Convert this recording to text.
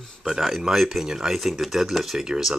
But in my opinion, I think the Deadlift figure is a